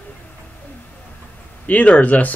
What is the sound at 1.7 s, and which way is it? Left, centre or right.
Speech, left.